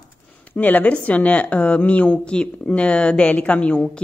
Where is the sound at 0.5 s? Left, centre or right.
Left.